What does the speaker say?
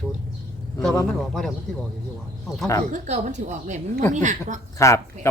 0แต่ว่ามันออกมาแล้วมันที่ออกอยู่ว่าเอาทั้งที่ คือเก่ามันสิออกแบบมันบ่มีหักเนาะ ครับ